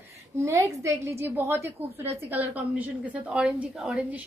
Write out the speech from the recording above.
Next देख लीजिए, बहुत ही खूबसूरत सी कलर कॉम्बिनेशन के साथ ऑरेंज।